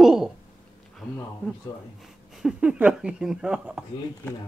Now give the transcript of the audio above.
I'm not, I'm sorry. No, you're not. It's leaking out.